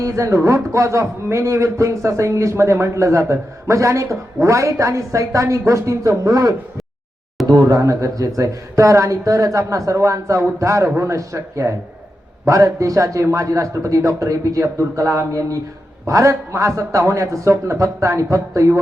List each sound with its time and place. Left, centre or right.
0.0 s a man's voice: right
7.6 s a man's voice: right